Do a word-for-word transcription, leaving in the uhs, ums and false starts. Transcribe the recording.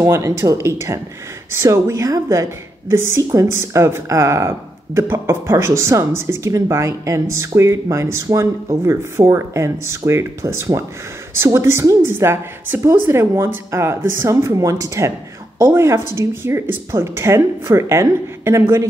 On until eight ten. So we have that the sequence of uh, the of partial sums is given by n squared minus one over four n squared plus one. So what this means is that suppose that I want uh, the sum from one to ten. All I have to do here is plug ten for n, and I'm going to